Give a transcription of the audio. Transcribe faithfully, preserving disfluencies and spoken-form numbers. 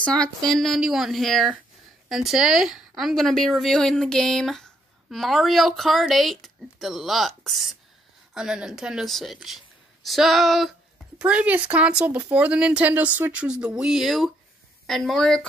Sonic Fan ninety-one here, and today I'm gonna be reviewing the game Mario Kart eight Deluxe on the Nintendo Switch. So, the previous console before the Nintendo Switch was the Wii U, and Mario